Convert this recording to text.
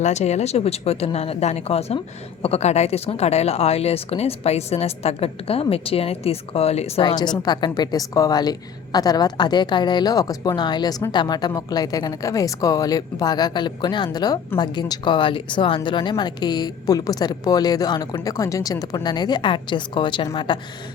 ఎలా చేయాలో చూపించిపోతున్నాను. దానికోసం ఒక కడాయి తీసుకుని కడాయిలో ఆయిల్ వేసుకుని స్పైసీనెస్ తగ్గట్టుగా మిర్చి అనేది తీసుకోవాలి. సో ఫ్రై చేసుకుని పక్కన పెట్టేసుకోవాలి. ఆ తర్వాత అదే కడాయిలో ఒక స్పూన్ ఆయిల్ వేసుకుని టమాటా ముక్కలు అయితే కనుక వేసుకోవాలి. బాగా కలుపుకొని అందులో మగ్గించుకోవాలి. సో అందులోనే మనకి పులుపు సరిపోలేదు అనుకుంటే కొంచెం చింతపండు అనేది యాడ్ చేసుకోవచ్చు అనమాట.